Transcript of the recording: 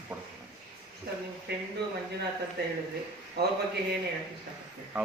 ಕೊಡ್ತೀವಿ. ಸರ್, ನಿಮ್ಮ ಫ್ರೆಂಡು ಮಂಜುನಾಥ್ ಅಂತ ಹೇಳಿದ್ರಿ, ಅವ್ರ ಬಗ್ಗೆ ಏನು ಹೇಳಕ್ಕೆ ಇಷ್ಟಪಡ್ತೀರಿ?